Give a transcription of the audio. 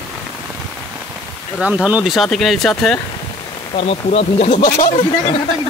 रामधनु दिशा थे कि नहीं दिशा थे पर मैं पूरा भिंजा।